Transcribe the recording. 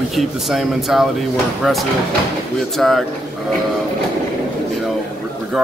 We keep the same mentality. We're aggressive. We attack, regardless.